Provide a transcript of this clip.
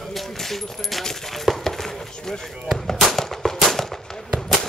Single stack. Swiss.